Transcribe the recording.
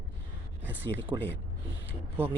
IC regulate พวก